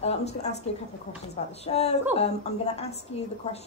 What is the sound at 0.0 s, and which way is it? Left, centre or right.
A woman's voice, centre.